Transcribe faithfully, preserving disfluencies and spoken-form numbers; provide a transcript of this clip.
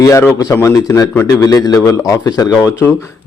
విఆర్ఓకు సంబంధించినటువంటి village level officer కావచ్చు.